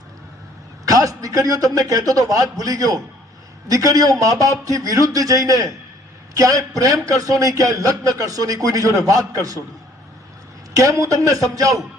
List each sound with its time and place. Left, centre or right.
0.9 s a man's voice: right
10.8 s a man's voice: right